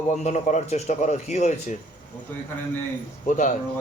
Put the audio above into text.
বন্ধন করার চেষ্টা করো, কি হয়েছে? ও তো এখানে নেই। কোথায়?